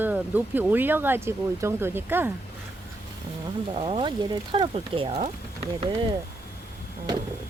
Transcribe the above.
높이 올려가지고 이 정도니까 한번 얘를 털어 볼게요. 얘를.